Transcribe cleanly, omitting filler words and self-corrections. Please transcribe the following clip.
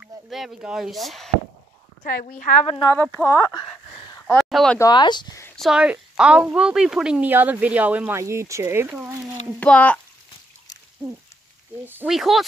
There he goes. Okay, we have another pot. Oh, hello guys. So I will be putting the other video in my YouTube, but we caught.